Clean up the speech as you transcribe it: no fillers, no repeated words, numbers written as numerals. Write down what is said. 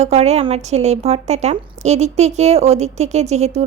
করে আমার ছেলে ভর্তাটা। এদিক থেকে ওদিক থেকে যেহেতু।